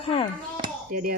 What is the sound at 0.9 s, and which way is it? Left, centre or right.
Speech, right.